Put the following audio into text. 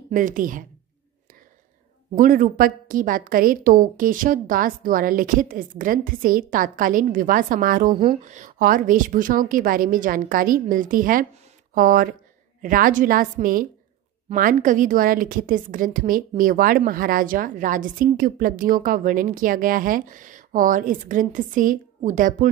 मिलती है। गुण रूपक की बात करें तो केशव दास द्वारा लिखित इस ग्रंथ से तत्कालीन विवाह समारोहों और वेशभूषाओं के बारे में जानकारी मिलती है। और राजविलास में मान कवि द्वारा लिखित इस ग्रंथ में मेवाड़ महाराजा राजसिंह की उपलब्धियों का वर्णन किया गया है। और इस ग्रंथ से उदयपुर।